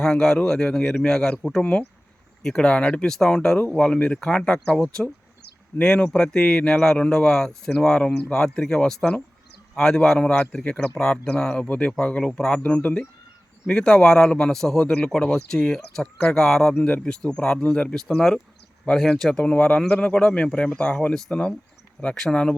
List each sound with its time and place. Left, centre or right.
0.0 s speech: centre
1.4 s speech: centre
2.4 s speech: centre
5.8 s speech: centre